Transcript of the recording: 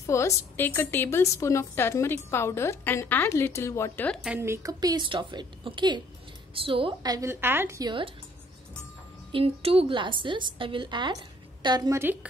First, take a tablespoon of turmeric powder and add little water and make a paste of it. Okay, so I will add here in 2 glasses, I will add turmeric.